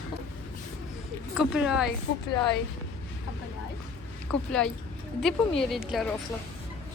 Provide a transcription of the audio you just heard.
Купляй, купляй. Купляй. Купляй. Іди поміряй для рофла.